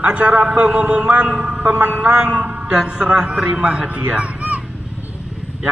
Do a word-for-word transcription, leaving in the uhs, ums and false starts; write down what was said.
Acara pengumuman pemenang dan serah terima hadiah.